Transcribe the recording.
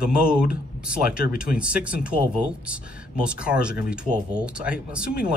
The mode selector between 6 and 12 volts. Most cars are going to be 12 volts. I'm assuming.